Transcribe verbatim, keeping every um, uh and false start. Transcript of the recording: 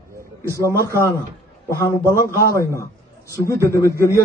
Isla markaana waxaannu ballan qaadaynaa sugidda nabadgelyada.